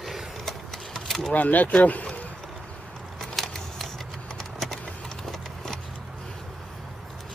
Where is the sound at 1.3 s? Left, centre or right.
Left.